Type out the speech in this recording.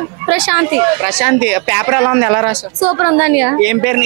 Prashanti. Prashanti, paper ఎలా ఉంది, ఎలా రాసావు? సూపర్ ఉందండి. ఏం పేరు?